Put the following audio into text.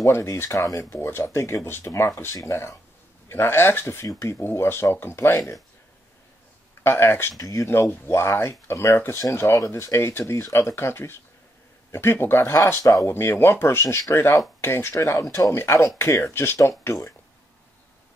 One of these comment boards, I think it was Democracy Now! And I asked a few people who I saw complaining. I asked, do you know why America sends all of this aid to these other countries? And people got hostile with me, and one person came straight out and told me, I don't care, just don't do it.